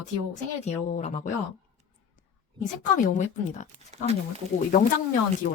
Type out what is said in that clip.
생일 디오라마고요. 이 색감이 너무 예쁩니다. 색감이 너무 예쁘고 이 명장면.